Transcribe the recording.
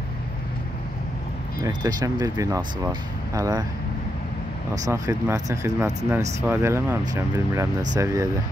Möhtəşəm bir binası var. Hələ asan xidmətin xidmətindən istifadə eləməmişəm, bilmirəm nə səviyyədə.